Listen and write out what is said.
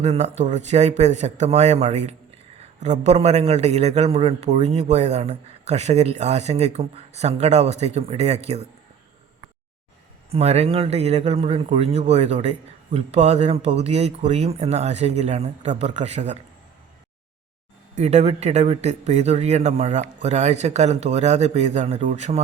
നിന്ന തുടർച്ചയായി പെയ്ത ശക്തമായ മഴയിൽ റബ്ബർ മരങ്ങളുടെ ഇലകൾ മുഴുവൻ പൊഴിഞ്ഞുപോയതാണ് കർഷകരിൽ ആശങ്കയ്ക്കും സങ്കടാവസ്ഥയ്ക്കും ഇടയാക്കിയത്. മരങ്ങളുടെ ഇലകൾ മുഴുവൻ കൊഴിഞ്ഞുപോയതോടെ ഉൽപ്പാദനം പകുതിയായി കുറയും എന്ന ആശങ്കയിലാണ് റബ്ബർ കർഷകർ. ഇടവിട്ടിടവിട്ട് പെയ്തൊഴിയേണ്ട മഴ ഒരാഴ്ചക്കാലം തോരാതെ പെയ്തതാണ് രൂക്ഷമായ.